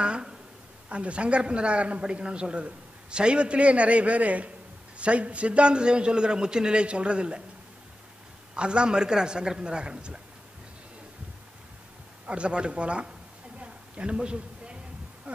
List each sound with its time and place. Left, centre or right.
0.0 s a sound: right
0.8 s a man's voice: right
8.5 s a man's voice: right
12.3 s a man's voice: right
13.6 s a sound: right
15.3 s heart sounds: right